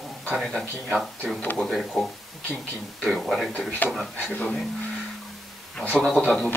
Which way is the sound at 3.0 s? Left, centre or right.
Centre.